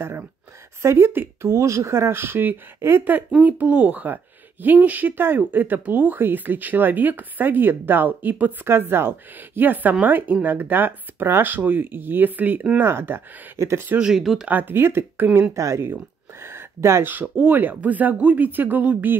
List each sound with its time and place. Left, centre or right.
0.8 s speech: right
13.9 s speech: centre
14.5 s speech: right
16.4 s a sound: right
17.1 s speech: right